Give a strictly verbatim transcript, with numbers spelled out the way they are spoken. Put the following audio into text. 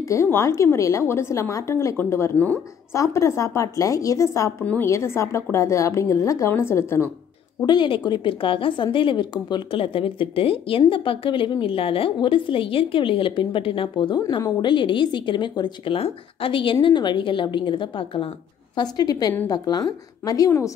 இதுக்கு வாழ்க்கை முறையில் ஒரு சில மாற்றங்களை கொண்டு வரணும். சாப்பிட்ற சாப்பாட்டில் எதை சாப்பிடணும் எதை சாப்பிடக்கூடாது அப்படிங்கிறதுல கவனம் செலுத்தணும். உடல் எடை குறைப்பிற்காக சந்தையில் விற்கும் பொருட்களை தவிர்த்துட்டு எந்த பக்க விளைவும் இல்லாத ஒரு சில இயற்கை வழிகளை பின்பற்றினா போதும், நம்ம உடல் எடையை சீக்கிரமே குறைச்சிக்கலாம். அது என்னென்ன வழிகள் அப்படிங்கிறத பார்க்கலாம். ஃபஸ்ட்டு டிப் என்னென்னு பார்க்கலாம். மதிய உணவு.